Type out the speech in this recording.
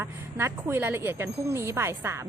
นัดคุยรายละเอียดกันพรุ่งนี้บ่าย3